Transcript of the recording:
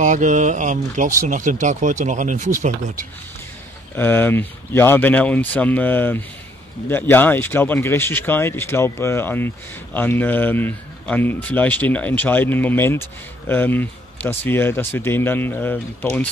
Frage, glaubst du nach dem Tag heute noch an den Fußballgott? Ja, wenn er uns am, ja, ich glaube an Gerechtigkeit, ich glaube an vielleicht den entscheidenden Moment, dass wir den dann bei uns.